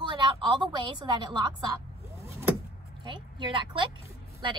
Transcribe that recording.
Pull it out all the way so that it locks up. Okay, hear that click? Let it